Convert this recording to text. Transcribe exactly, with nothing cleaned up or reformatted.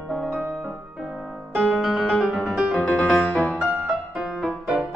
(no speech)